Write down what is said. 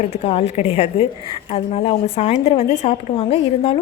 ஆள் கிடையாது. அதனால அவங்க சாயந்தரம் வந்து சாப்பிடுவாங்க. இருந்தாலும்.